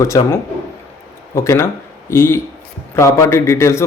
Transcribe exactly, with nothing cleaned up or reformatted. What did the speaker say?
వచ్చాము, ఓకేనా? ఈ ప్రాపర్టీ డీటెయిల్స్.